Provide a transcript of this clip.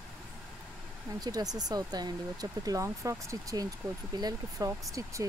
మంచి డ్రెస్సెస్ అవుతాయండి. వచ్చేప్పటికి long frock stitch చేయించుకోవచ్చు, పిల్లలకి ఫ్రాక్ స్టిచ్.